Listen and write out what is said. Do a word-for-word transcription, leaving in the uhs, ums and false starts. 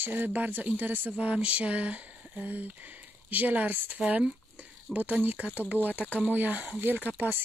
Bardzo interesowałam się zielarstwem. Botanika to była taka moja wielka pasja.